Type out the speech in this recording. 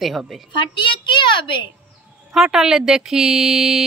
হবে। ফাটিয়ে কি হবে? ফাটালে দেখি।